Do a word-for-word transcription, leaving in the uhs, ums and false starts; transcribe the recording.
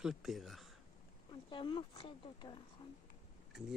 לפרח. אתה מפחיד אותו, נכון? אני.